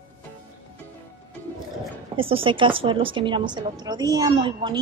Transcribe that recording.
Estos secas fueron los que miramos el otro día, muy bonitos.